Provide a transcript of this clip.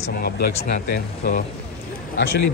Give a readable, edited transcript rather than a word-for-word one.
Sa mga vlogs natin. So, actually,